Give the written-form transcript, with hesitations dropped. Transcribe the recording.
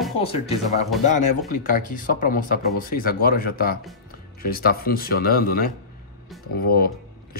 Com certeza vai rodar, né? Vou clicar aqui só para mostrar para vocês. Agora já está funcionando, né? Então vou